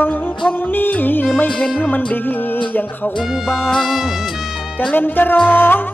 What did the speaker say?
ผมนี่ไม่เห็นมันดีอย่างเขาบ้าง จะเล่นจะร้อง